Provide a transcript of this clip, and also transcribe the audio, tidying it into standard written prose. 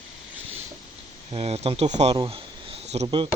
Там ту фару зробив.